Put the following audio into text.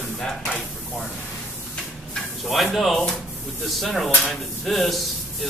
That height requirement. So I know with this center line that this is